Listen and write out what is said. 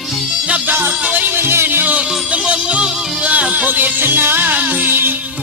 ကပ်သာကိုအိမငဲ့နို တမုံငူအဖိုကေစနာမီ။